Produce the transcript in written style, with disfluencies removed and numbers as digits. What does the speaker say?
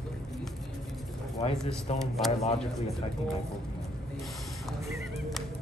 Why is this stone biologically affecting my Pokemon?